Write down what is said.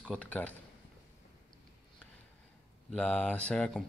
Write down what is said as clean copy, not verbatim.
Scott Card. La saga.